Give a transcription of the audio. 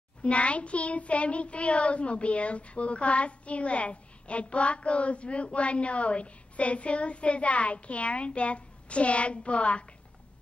1973 Oldsmobiles will cost you less at Bocco's Route 1 Norwood. Says who, says I, Karen Beth Tag Bach.